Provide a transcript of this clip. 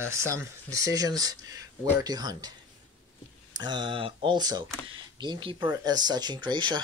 Some decisions where to hunt. Also, gamekeeper as such in Croatia.